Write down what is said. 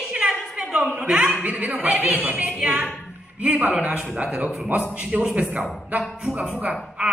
Și l-ajuți pe domnul, da? Bine, vine încoace, vine Revin încoace. Imediat. Iei balonașul, da, te rog frumos, și te urci pe scaun. Da, fuga, fuga.